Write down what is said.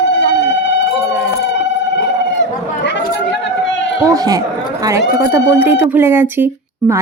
ও হ্যাঁ, আর একটা কথা বলতেই তো ভুলে গেছি। মা।